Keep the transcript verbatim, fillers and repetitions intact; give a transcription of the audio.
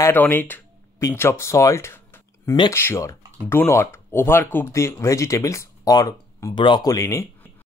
Add on it pinch of salt. Make sure do not overcook the vegetables or broccolini.